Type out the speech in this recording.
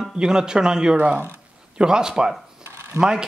You're gonna turn on your hotspot. In my